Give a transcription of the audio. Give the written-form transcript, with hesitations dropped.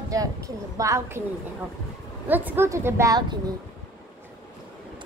Dark in the balcony now. Let's go to the balcony.